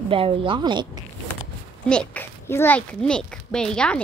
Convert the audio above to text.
Baryonyx. Nick. He's like Nick. Baryonyx.